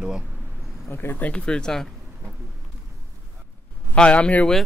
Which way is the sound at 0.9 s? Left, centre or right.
Left.